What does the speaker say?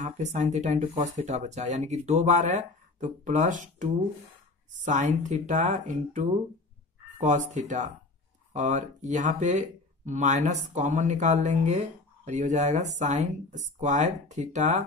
यहाँ पे sine theta into cos theta बचा, यानी कि दो बार है तो plus 2 sine theta into cos theta, और यहाँ पे माइनस कॉमन निकाल लेंगे और ये हो जाएगा sine square theta.